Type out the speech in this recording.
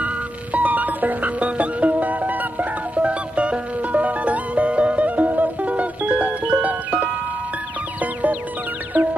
(no speech)